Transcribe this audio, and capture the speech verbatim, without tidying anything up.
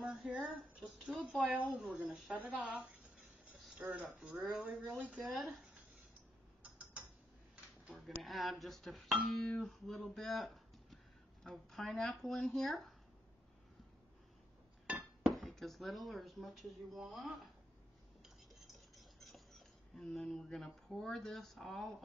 Here, just to a boil, and we're gonna shut it off. Stir it up really, really good. We're gonna add just a few little bit of pineapple in here. Take as little or as much as you want. And then we're gonna pour this all